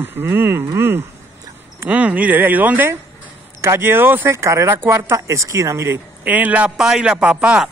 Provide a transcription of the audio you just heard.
Mire, ve ahí dónde. Calle 12, carrera cuarta, esquina, mire. En La Paila, papá.